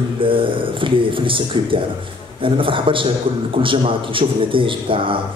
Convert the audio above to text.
في les circuits نتاعنا. أنا نفرح برشا كل جمعه كي نشوف النتائج نتاع.